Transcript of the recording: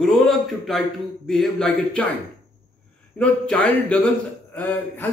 Grown up should try to behave like a child. You know, child doesn't has.